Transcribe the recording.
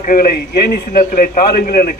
ஏணி சின்னத்திலே தாருங்கள் என.